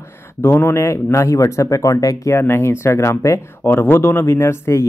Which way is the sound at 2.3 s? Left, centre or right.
Left.